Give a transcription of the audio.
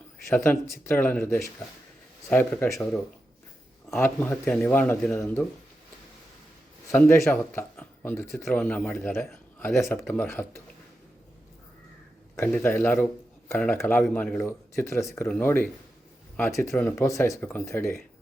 ಶತ ಚಿತ್ರಗಳ ನಿರ್ದೇಶಕ ಸಾಯಿ ಪ್ರಕಾಶ್ ಅವರು ಆತ್ಮಹತ್ಯೆ ನಿವಾರಣಾ ದಿನದಂದು ಸಂದೇಶ ಹೊತ್ತ ಒಂದು ಚಿತ್ರವನ್ನು ಮಾಡಿದ್ದಾರೆ. ಅದೇ ಸೆಪ್ಟೆಂಬರ್ 10. ಖಂಡಿತ ಎಲ್ಲರೂ ಕನ್ನಡ ಕಲಾಭಿಮಾನಿಗಳು, ಚಿತ್ರರಸಿಕರು ನೋಡಿ ಆ ಚಿತ್ರವನ್ನು ಪ್ರೋತ್ಸಾಹಿಸಬೇಕು ಅಂಥೇಳಿ.